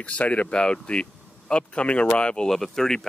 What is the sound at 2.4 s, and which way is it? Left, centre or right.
Speech, centre.